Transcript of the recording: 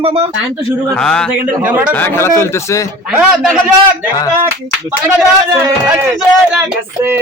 Time তো শুরু। হ্যাঁ হ্যাঁ, খেলা চলতেছে। হ্যাঁ, দেখা যাক, দেখা যাক।